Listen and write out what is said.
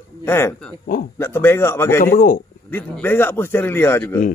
Kan? Oh. Nak terberak bagainya. Bukan beruk. Dia berak pun secara liar juga.